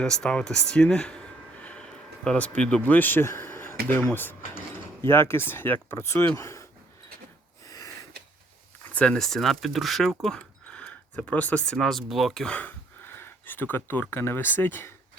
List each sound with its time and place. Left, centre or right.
0.0 s speech: centre
1.6 s a sound: centre
2.6 s speech: centre
2.9 s speech: left
8.9 s a sound: centre
9.1 s speech: centre
10.2 s a sound: centre
11.9 s speech: centre
12.5 s speech: left